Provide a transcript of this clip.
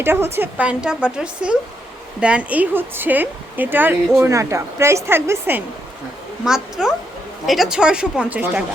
এটা হচ্ছে প্যান্টটা বাটার সিল্ক, দেন এই হচ্ছে এটার ওড়নাটা। প্রাইস থাকবে সেম, মাত্র এটা 650 টাকা।